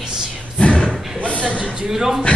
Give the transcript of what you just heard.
Issues. What's a jejunum?